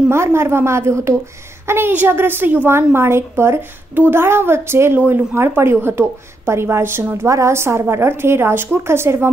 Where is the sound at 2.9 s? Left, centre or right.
Right.